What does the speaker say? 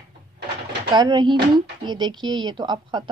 कर रही हूँ। ये देखिए, ये तो अब ख़त्म।